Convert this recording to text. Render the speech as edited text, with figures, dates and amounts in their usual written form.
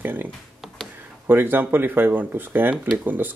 Scanning. For example, if I want to scan, click on the